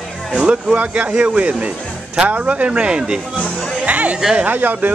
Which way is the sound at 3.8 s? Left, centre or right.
Right.